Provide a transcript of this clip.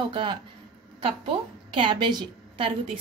ఒక cup cabbage తరుగు.